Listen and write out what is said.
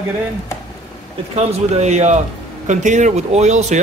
It in. It comes with a container with oil, so you